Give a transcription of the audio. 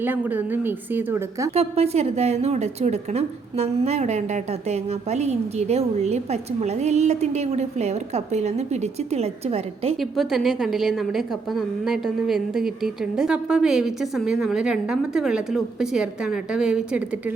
എല്ലാം കൂടി ഒന്ന് മിക്സ് ചെയ്ത് കൊടുക്കുക. കപ്പ ചെറുതായൊന്ന് ഉടച്ചു കൊടുക്കണം. നന്നായി ഉടയണ്ട കേട്ടോ. തേങ്ങാപ്പാൽ, ഇഞ്ചിയുടെ ഉള്ളി, പച്ചമുളക് എല്ലാത്തിന്റെയും കൂടി ഫ്ലേവർ കപ്പയിലൊന്ന് പിടിച്ച് തിളച്ച് വരട്ടെ. ഇപ്പോൾ തന്നെ കണ്ടില്ലേ, നമ്മുടെ കപ്പ നന്നായിട്ടൊന്ന് വെന്ത് കിട്ടിയിട്ടുണ്ട്. കപ്പ വേവിച്ച സമയം നമ്മൾ രണ്ടാമത്തെ വെള്ളത്തിൽ ഉപ്പ് ചേർത്താണ് കേട്ടോ വേവിച്ചെടുത്തിട്ടുള്ളത്.